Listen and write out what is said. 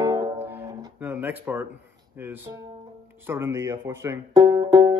Now the next part is starting the fourth string.